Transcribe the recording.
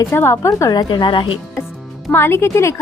चा वापर करण्यात येणार आहे. मालिकेतील.